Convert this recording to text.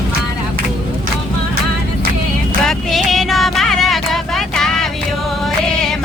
મારા ગુરુ તો મહાન છે. ભક્તિનો માર્ગ બતાવ્યો રે.